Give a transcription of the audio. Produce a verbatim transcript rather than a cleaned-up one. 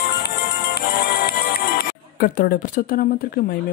கர்த்தருடைய பரிசுத்த நாமத்திற்கு மகிமை.